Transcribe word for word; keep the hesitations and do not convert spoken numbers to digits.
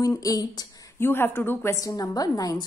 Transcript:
In eight, you have to do question number nine.